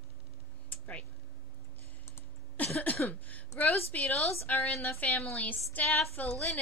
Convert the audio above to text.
Right. Rose beetles are in the family Staphylinidae.